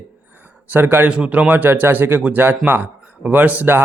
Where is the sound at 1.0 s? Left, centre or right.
Centre.